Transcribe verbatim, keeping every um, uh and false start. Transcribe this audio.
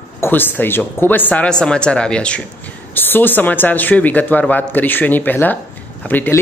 ખુશ થઈ જાઓ. ખૂબ જ સારા સમાચાર આવ્યા છે. શું સમાચાર છે વિગતવાર વાત કરીશું. એની પહેલાં આપણી ટેલી